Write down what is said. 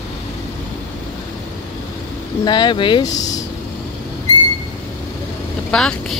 And there is the back.